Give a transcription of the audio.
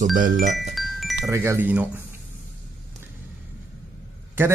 Bel regalino. Che